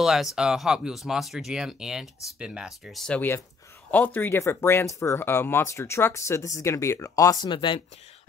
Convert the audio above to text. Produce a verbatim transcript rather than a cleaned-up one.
As uh, Hot Wheels Monster Jam and Spin Master. So we have all three different brands for uh, monster trucks. So this is gonna be an awesome event.